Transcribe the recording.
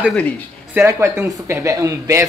Do lixo. Será que vai ter um